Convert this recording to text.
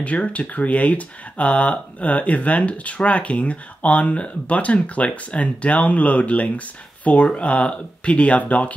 To create event tracking on button clicks and download links for PDF documents.